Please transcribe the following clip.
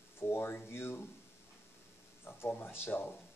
For you, for myself.